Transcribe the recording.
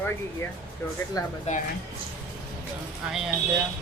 વાગી ગયા. જો કેટલા બધા હે અહીંયા છે.